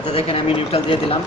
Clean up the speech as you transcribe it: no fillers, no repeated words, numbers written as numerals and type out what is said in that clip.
দেখেন আমি নিউট্রাল দিয়ে দিলাম।